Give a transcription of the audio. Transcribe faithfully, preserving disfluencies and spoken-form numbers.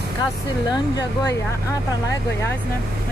Cassilândia, Goiás. Ah, pra lá é Goiás, né?